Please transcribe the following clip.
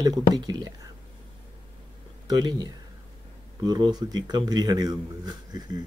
കുത്തിക്കില്ല. തൊലിഞ്ഞ Firoz chicken biryani തിന്ന്.